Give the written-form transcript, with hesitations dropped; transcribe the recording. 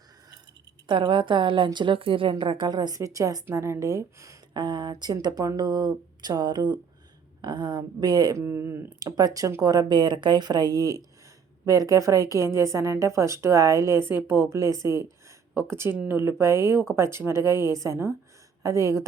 తర్వాత లంచ్లోకి రెండు రకాల రెసిపీ చేస్తున్నానండి. చింతపండు చారు, పచ్చం కూర, బీరకాయ ఫ్రై. బీరకాయ ఫ్రైకి ఏం చేశానంటే ఫస్ట్ ఆయిల్ వేసి పోపులు వేసి ఒక చిన్న ఉల్లిపాయ, ఒక పచ్చిమిరపకాయ వేసాను. అది.